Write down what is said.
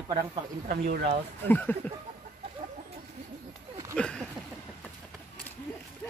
Parang pang intramurals.